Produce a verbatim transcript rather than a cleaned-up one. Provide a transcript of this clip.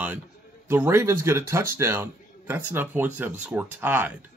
The Ravens get a touchdown. That's enough points to have the score tied.